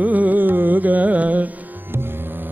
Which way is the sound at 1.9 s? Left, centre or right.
Right.